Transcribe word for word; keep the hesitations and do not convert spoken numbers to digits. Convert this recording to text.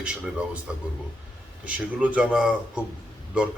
ব্যবস্থা করব। তো সেগুলো জানা খুব দরকার।